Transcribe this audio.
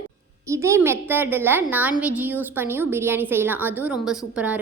இதே மெத்தடில் non veg use பண்ணியும் பிரியாணி செய்யலாம். அதுவும் ரொம்ப சூப்பராக இருக்கும்.